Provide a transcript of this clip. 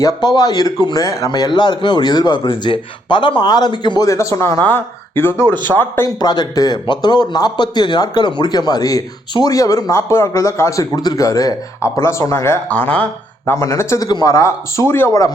எப்பவா இருக்கும்னு நம்ம எல்லாருக்குமே ஒரு எதிர்பார்ப்பு இருந்துச்சு. படம் ஆரம்பிக்கும் போது என்ன சொன்னாங்கன்னா, இது வந்து ஒரு short time project, மொத்தமே ஒரு 45 நாட்களை முடிக்க மாதிரி சூர்யா வெறும் 40 நாட்கள் தான் காசு கொடுத்துருக்காரு அப்படிலாம் சொன்னாங்க. ஆனால் நம்ம நினச்சதுக்கு மாறா சூர்யாவோட